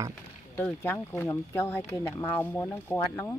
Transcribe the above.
ទៅអញ្ចឹងគ្រូខ្ញុំចុះឲ្យគេអ្នកមកមុនហ្នឹងគាត់ហ្នឹង។